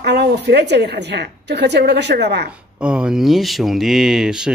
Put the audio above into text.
俺老公非得借给他钱，这可解决这个事了吧？嗯，你兄弟是。